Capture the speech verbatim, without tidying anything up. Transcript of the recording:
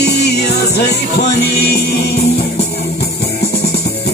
अझै पनि।